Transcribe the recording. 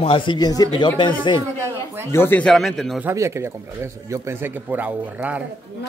Así bien simple, yo pensé, yo sinceramente no sabía que había comprado eso. Yo pensé que por ahorrar.